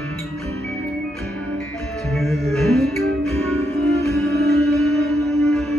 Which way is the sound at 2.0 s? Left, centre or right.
Centre.